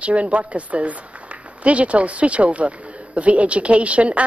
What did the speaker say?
Nigerian broadcasters, digital switchover, the education.